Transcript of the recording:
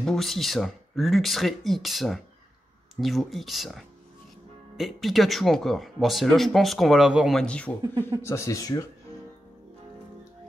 Beau aussi ça. Luxray X. Niveau X. Et Pikachu encore. Bon, c'est là, je pense qu'on va l'avoir au moins 10 fois. Ça, c'est sûr.